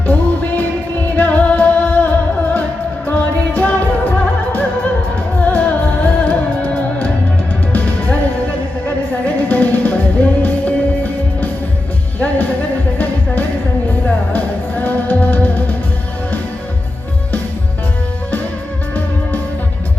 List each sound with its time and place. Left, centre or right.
0.1 s music: left
9.2 s music: left
14.3 s music: left